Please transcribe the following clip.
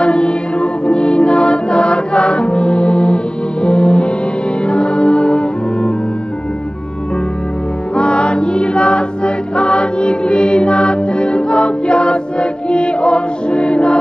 Ani równina taka mina, ani lasek, ani glina, tylko piasek i olszyna.